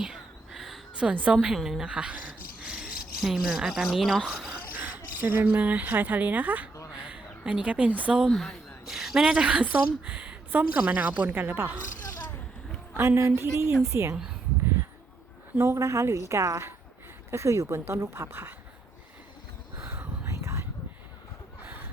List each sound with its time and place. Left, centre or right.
0.0 s a sound: centre
0.9 s speech: right
1.5 s speech: centre
1.8 s a sound: centre
3.2 s speech: centre
4.8 s speech: right
8.3 s speech: centre; by 11.3 s right
11.3 s speech: right
13.0 s speech: right
15.5 s speech: right
19.8 s a sound: right
20.2 s whispering: right